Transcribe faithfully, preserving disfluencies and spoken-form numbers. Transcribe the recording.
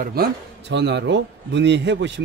그러면 전화로 문의해 보시면.